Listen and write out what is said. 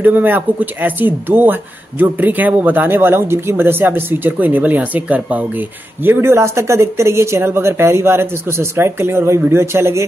Video में मैं आपको कुछ ऐसी दो जो ट्रिक है वो बताने वाला हूं जिनकी मदद से आप इस फीचर को इनेबल यहां से कर पाओगे। ये वीडियो लास्ट तक का देखते रहिए। चैनल पर अगर पहली बार है तो इसको सब्सक्राइब कर लें और भाई वीडियो अच्छा लगे।